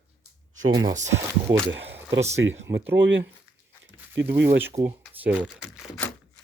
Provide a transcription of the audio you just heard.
Що у нас входить? Троси метрові під вилочку. Це от.